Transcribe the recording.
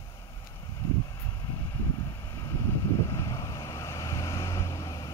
(no speech)